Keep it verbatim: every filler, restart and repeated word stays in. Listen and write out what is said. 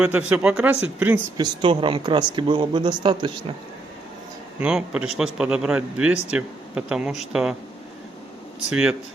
Это все покрасить, в принципе, сто грамм краски было бы достаточно. Но пришлось подобрать двести, потому что цвет.